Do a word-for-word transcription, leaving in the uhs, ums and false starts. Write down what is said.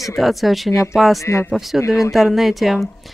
Ситуация очень опасна. Повсюду в интернете.